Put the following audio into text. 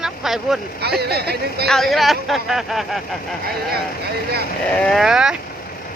น้ำข่อยพุ่น เอาอีกแล้วไอ้หนึ่งไป เอาอีกแล้ว เอาอีกแล้วเอาอีกแล้ว เออ